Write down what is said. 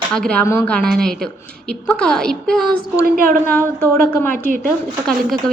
ആ ഗ്രാമവും കാണാനായിട്ട്. ഇപ്പം ആ സ്കൂളിന്റെ അവിടെ നിന്ന് ആ തോടൊക്കെ മാറ്റിയിട്ട് ഇപ്പോൾ കലുങ്കൊക്കെ.